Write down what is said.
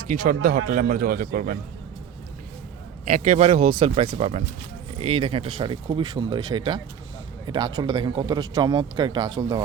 Screenshot দিয়ে hotline নাম্বারে যোগাযোগ করবেন, একেবারে হোলসেল প্রাইসে পাবেন। এই দেখেন একটা শাড়ি, খুবই সুন্দর এই শাড়িটা। এটা আঁচলটা দেখেন কতটা চমৎকার একটা আঁচল দেওয়া।